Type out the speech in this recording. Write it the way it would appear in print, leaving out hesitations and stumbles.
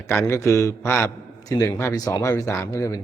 กันก็คือภาพที่หนึ่งภาพที่สองภาพที่สามก็เรียกเป็น